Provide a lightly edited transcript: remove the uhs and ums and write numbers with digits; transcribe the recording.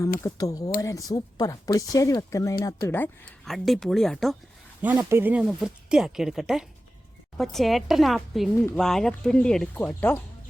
നമുക്ക് തോരൻ സൂപ്പറാണ്. പുളിശ്ശേരി വെക്കുന്നതിനകത്ത് ഇടാൻ അടിപൊളിയാട്ടോ. ഞാനപ്പോൾ ഇതിനെ ഒന്ന് വൃത്തിയാക്കി എടുക്കട്ടെ. അപ്പോൾ ചേട്ടൻ ആ വാഴപ്പിണ്ടി എടുക്കും കേട്ടോ.